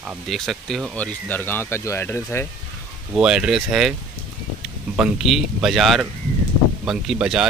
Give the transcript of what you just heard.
आप देख सकते हो। और इस दरगाह का जो एड्रेस है वो एड्रेस है बंकी बाज़ार।